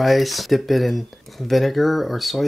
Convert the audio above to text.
Rice, dip it in vinegar or soy